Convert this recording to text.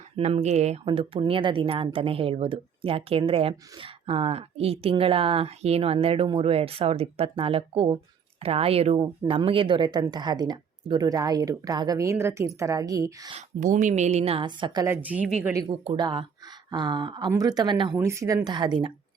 ನಮಗೆ ಒಂದು ಪುಣ್ಯದ ದಿನ ಅಂತಲೇ ಹೇಳ್ಬೋದು. ಯಾಕೆಂದರೆ ಈ ತಿಂಗಳ ಏನು 12/3/2024 ರಾಯರು ನಮಗೆ ದೊರೆತಂತಹ ದಿನ. ಗುರು ರಾಯರು ರಾಘವೇಂದ್ರ ತೀರ್ಥರಾಗಿ ಭೂಮಿ ಮೇಲಿನ ಸಕಲ ಜೀವಿಗಳಿಗೂ ಕೂಡ ಅಮೃತವನ್ನು ಉಣಿಸಿದಂತಹ ದಿನ.